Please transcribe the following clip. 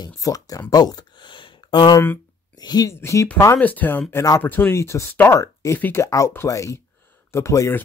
Fuck them both. He promised him an opportunity to start if he could outplay the players.